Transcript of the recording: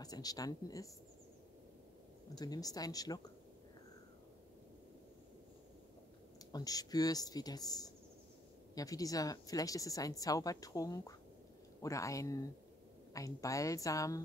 Was entstanden ist. Und du nimmst einen Schluck und spürst, wie das, ja, wie dieser, vielleicht ist es ein Zaubertrunk oder ein Balsam.